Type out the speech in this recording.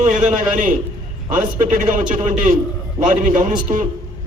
ఏదైనా కానీ అన్ఎక్స్పెక్టెడ్గా వచ్చేటువంటి వాటిని గమనిస్తూ.